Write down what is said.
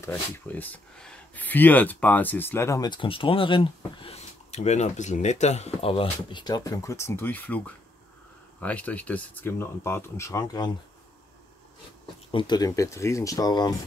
30 Pro S. Fiat Basis. Leider haben wir jetzt keinen Strom herin. Wäre noch ein bisschen netter, aber ich glaube, für einen kurzen Durchflug reicht euch das. Jetzt gehen wir noch an Bad und Schrank ran. Unter dem Bett Riesenstauraum.